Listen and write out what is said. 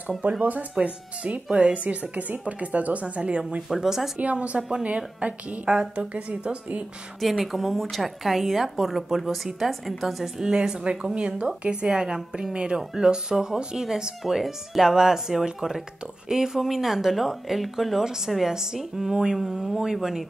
Con polvosas, pues sí, puede decirse que sí, porque estas dos han salido muy polvosas. Y vamos a poner aquí a toquecitos y tiene como mucha caída por lo polvositas, entonces les recomiendo que se hagan primero los ojos y después la base o el corrector. Y difuminándolo, el color se ve así, muy muy bonito.